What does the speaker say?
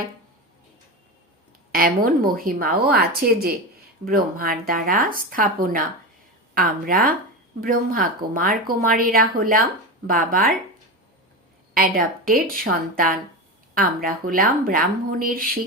এমন মহিমাও আছে যে ব্রহ্মার দ্বারা স্থাপনা। আমরা ব্রহ্মা কুমার কুমারীরা হলাম বাবার অ্যাডাপ্টেড সন্তান। আমরা হলাম ব্রাহ্মণের।